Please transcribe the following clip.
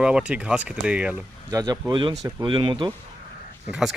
ওরা আবার ঠিক ঘাস খেতে লেগে গেল, যা যা প্রয়োজন সে প্রয়োজন মতো ঘাস।